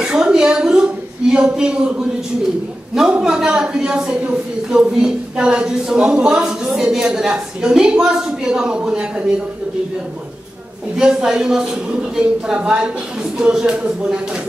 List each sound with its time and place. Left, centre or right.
0.0 s a sound: centre
1.3 s a woman's voice: centre
11.0 s a woman's voice: centre